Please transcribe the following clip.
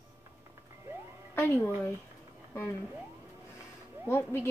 Anyway, won't be.